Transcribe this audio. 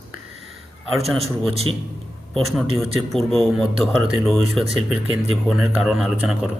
আলোচনা শুরু করছি। প্রশ্নটি হচ্ছে, পূর্ব ও মধ্য ভারতে লৌহ ইস্পাত শিল্পের কেন্দ্রীভবনের কারণ আলোচনা করো।